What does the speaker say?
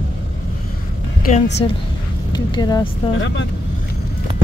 Cancel, क्योंकि रास्ता।